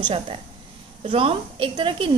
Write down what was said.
जाता है। रोम एक तरह की।